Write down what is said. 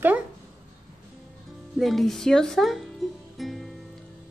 Deliciosa.